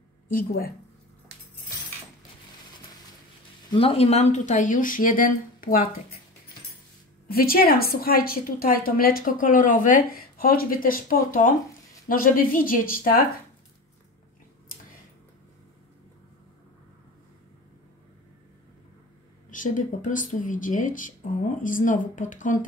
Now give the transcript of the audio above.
Igłę. No i mam tutaj już jeden płatek. Wycieram, słuchajcie, tutaj to mleczko kolorowe, choćby też po to, no żeby widzieć, tak? Żeby po prostu widzieć. O, i znowu pod kątem.